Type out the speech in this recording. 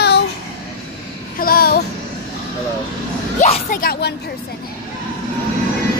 Hello. Hello. Hello. Yes, I got one person.